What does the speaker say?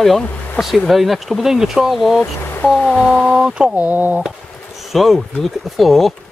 Carry on. I'll see you at the very next Double Dinger. Tra lads. So, if you look at the floor,